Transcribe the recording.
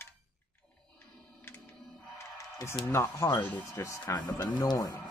This is not hard, it's just kind of annoying.